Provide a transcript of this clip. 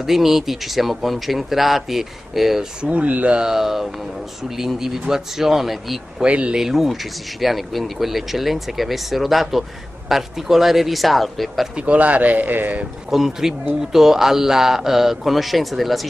Dei miti ci siamo concentrati sull'individuazione di quelle luci siciliane, quindi quelle eccellenze che avessero dato particolare risalto e particolare contributo alla conoscenza della Sicilia.